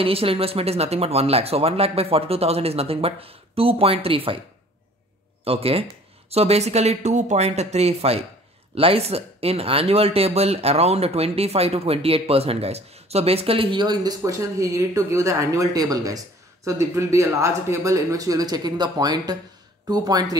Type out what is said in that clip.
Initial investment is nothing but 1 lakh. So 1 lakh by 42,000 is nothing but 2.35. Okay. So basically 2.35 lies in annual table around 25 to 28%, guys. So basically here in this question, he need to give the annual table, guys. So it will be a large table in which you will be checking the point 2.3.